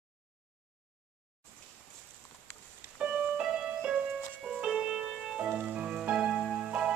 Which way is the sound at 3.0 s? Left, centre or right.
Right.